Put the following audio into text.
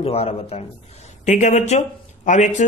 दोबारा बताएंगे। ठीक है बच्चों, अब एक।